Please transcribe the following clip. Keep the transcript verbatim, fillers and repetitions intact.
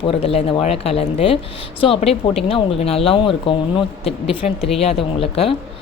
போகிறதில்ல இந்த வாழைக்காயிலேருந்து. ஸோ அப்படியே போட்டிங்கன்னா உங்களுக்கு நல்லாவும் இருக்கும், ஒன்றும் டிஃப்ரெண்ட் தெரியாது உங்களுக்கு.